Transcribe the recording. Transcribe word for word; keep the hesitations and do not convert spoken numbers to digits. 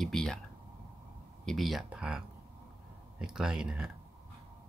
ฮิบิยะ ฮิบิยะพาร์ค ใกล้ๆนะฮะ